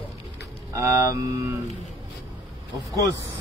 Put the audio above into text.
Of course.